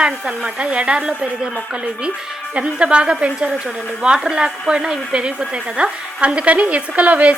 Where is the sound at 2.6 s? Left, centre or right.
Right.